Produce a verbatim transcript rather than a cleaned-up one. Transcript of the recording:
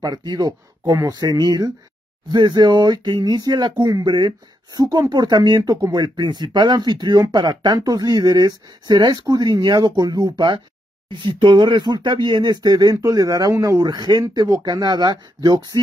Partido como senil, desde hoy que inicia la cumbre, su comportamiento como el principal anfitrión para tantos líderes será escudriñado con lupa y si todo resulta bien, este evento le dará una urgente bocanada de oxígeno.